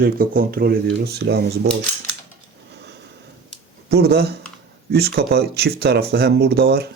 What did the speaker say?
Öncelikle kontrol ediyoruz. Silahımız boş. Burada üst kapağı çift taraflı, hem burada var.